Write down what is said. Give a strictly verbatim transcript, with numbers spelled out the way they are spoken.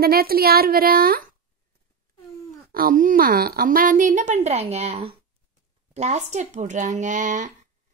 அந்த நேரத்துல யார் வரா? அம்மா. அம்மா வந்து என்ன பண்றாங்க? பிளாஸ்டர் போடுறாங்க.